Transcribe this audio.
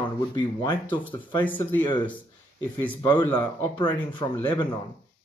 Would be wiped off the face of the earth if Hezbollah, operating from Lebanon,